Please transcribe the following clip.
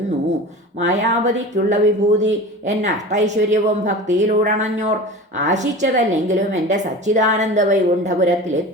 മായാവതിക്കുള്ള വിഭൂതി എന്നെ അഷ്ടൈശ്വര്യവും ഭക്തിയിലൂടണഞ്ഞോർ ആശിച്ചതല്ലെങ്കിലും എന്റെ സച്ചിദാനന്ദ വൈകുണ്ഠപുരത്തിലെത്തി.